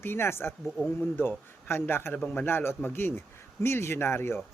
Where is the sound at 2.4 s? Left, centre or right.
Left.